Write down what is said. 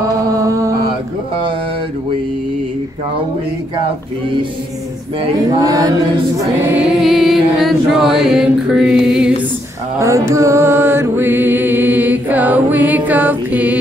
A good week, a week of peace. May gladness reign and joy increase. A good week, a week of peace.